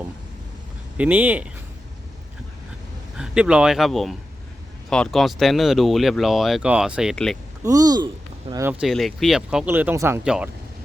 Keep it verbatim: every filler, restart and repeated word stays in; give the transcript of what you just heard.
ทีนี้ เรียบร้อยครับผม ถอดกรอง strainer ดูเรียบร้อยก็เศษเหล็ก อื้อนะครับเศษเหล็กเพียบเขาก็เลยต้องสั่งจอด